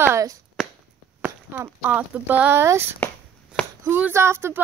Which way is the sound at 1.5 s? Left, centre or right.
Right.